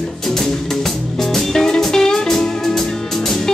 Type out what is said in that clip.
(no speech)